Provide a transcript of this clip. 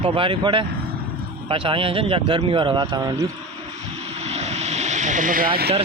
ભારી પડે. પાછા અહીંયા છે ને જ્યાં ગરમીવાળું વાતાવરણ રહ્યું. આજ.